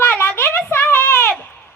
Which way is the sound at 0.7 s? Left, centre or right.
Left.